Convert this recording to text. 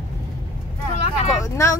Não.